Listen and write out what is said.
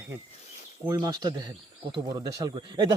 দেখেন কই মাছটা দেখেন কত বড় দেশাল কই। এই।